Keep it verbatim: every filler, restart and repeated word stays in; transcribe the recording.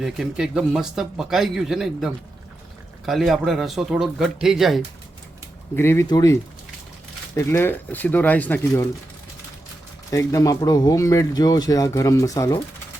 કેમ કે એકદમ મસ્ત પકાઈ ગયું છે ને એકદમ. ખાલી આપણે રસો થોડો ઘટ થઈ જાય, ગ્રેવી થોડી, એટલે સીધો રાઈસ નાખી દેવાનો. એકદમ આપણો હોમમેડ જેવો છે આ ગરમ મસાલો.